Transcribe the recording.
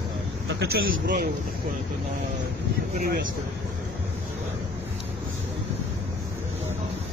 Так а чого зі зброєю ви так ходите на перев'язку?